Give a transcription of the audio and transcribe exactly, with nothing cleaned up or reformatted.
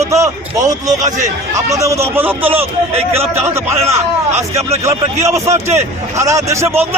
মতো বহুত লোক আছে, আপনাদের মতো অপদার্থ লোক এই ক্লাব চালাতে পারে না। আজকে আপনার ক্লাবটা কি অবস্থা হচ্ছে, সারা দেশে বদনাম।